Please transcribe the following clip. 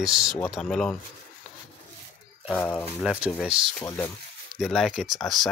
This watermelon leftovers for them. They like it as.